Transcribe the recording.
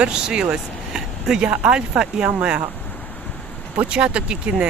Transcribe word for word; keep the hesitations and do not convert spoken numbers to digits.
Звершилось. Я Альфа і Омега, початок і кінець.